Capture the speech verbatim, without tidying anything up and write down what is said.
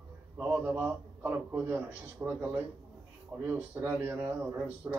Labadaba qalabkoodii aan heshiis kula gallay, qolyo Australiana oo reer Australia.